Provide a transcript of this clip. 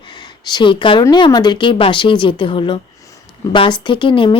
সেই কারণে আমাদেরকে এই বাসেই যেতে হলো। বাস থেকে নেমে।